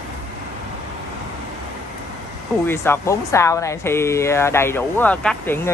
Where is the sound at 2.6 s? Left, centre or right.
Centre.